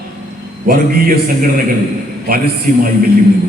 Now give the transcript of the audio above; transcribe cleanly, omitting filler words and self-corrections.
വർഗീയ സംഘടനകൾ പരസ്യമായി വെല്ലുവിളി.